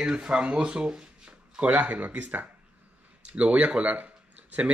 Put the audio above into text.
El famoso colágeno, aquí está. Lo voy a colar. Se